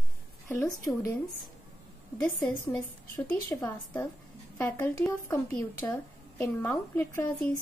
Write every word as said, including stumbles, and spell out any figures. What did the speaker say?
Hello students, this is Miss Shruti Srivastav, Faculty of Computer in Mount Litera Zee.